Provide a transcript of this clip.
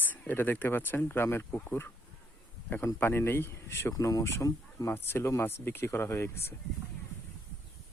এটা দেখতে পাচ্ছেন গ্রামের পুকুর, এখন পানি নেই, শুকনো মৌসুম। মাছ ছিল, মাছ বিক্রি করা হয়ে গেছে।